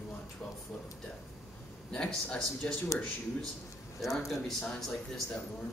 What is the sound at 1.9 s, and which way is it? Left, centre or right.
Speech, centre.